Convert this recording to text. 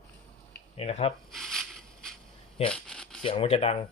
นี่นะครับ เนี่ยเสียงมันจะดัง